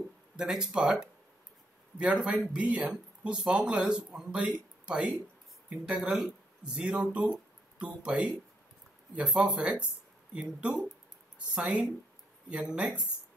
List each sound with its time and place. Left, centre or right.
0.4 s speech: centre
2.0 s speech: centre